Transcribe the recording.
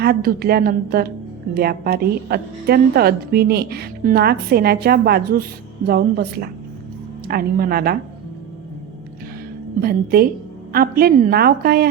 हात धुतल्यानंतर व्यापारी अत्यंत अदबीने नागसेनाच्या बाजूस जाऊन बसला आणि म्हणाला, भंते, आपले नाव काय?